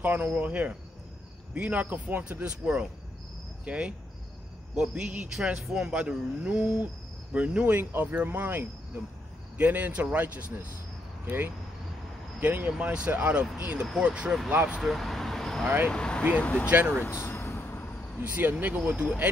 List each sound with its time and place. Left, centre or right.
0.0 s speech: right
2.4 s speech: centre
14.8 s speech: centre; by 16.6 s left
17.0 s vehicle: left
18.3 s speech: right
18.9 s speech: centre